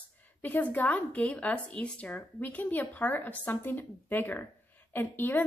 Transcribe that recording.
Because God gave us Easter, we can be a part of something bigger. And even